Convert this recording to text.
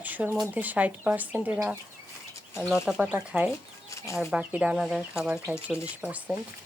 100-র মধ্যে 60% এরা লতাপাতা খায়, আর বাকি দানাদার খাবার খায় 40%।